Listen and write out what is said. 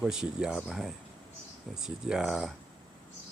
ก็ฉีดยามาให้ ฉีดยา